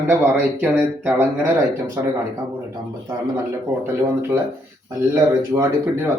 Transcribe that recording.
വെറൈറ്റിയാണ്, തിളങ്ങണ ഒരു ഐറ്റംസാണ് കാണിക്കാൻ പോകുന്നത് കേട്ടോ. 56-ന് നല്ല കോട്ടണിൽ വന്നിട്ടുള്ള നല്ല റജുവാടി പ്രിന്റിൽ.